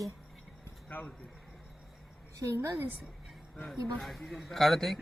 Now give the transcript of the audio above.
शेंगा दिसत ही बघ. काढते.